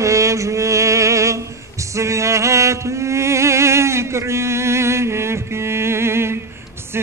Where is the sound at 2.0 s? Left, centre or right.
Right.